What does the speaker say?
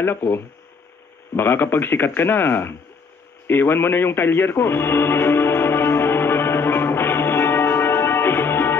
Ko, baka kapag sikat ka na, iwan mo na yung talyer ko.